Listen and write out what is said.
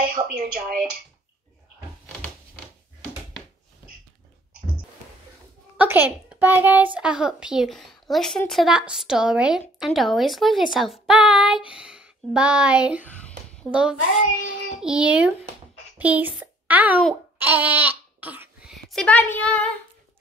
Hope you enjoyed. Okay, bye guys. I hope you listened to that story and always love yourself. Bye. Bye. Love Bye. You. Peace out. Say bye, Mia.